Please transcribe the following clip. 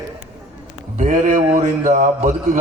ಬೇರೆ ಊರಿಂದ ಬದುಕು.